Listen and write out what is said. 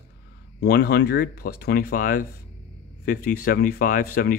100 plus 25, 50, 75, 75.